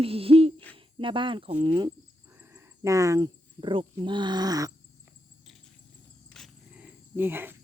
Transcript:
นี้หน้าบ้านของ นางรกมาก เนี่ย